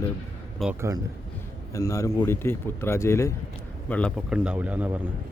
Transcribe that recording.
ബ്ലോക്കാണ്ട്. എന്നാലും കൂടിയിട്ട് പുത്രാജയിൽ വെള്ളപ്പൊക്കം ഉണ്ടാവില്ല എന്നാണ് പറഞ്ഞത്.